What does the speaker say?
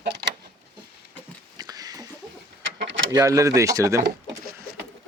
Yerleri değiştirdim.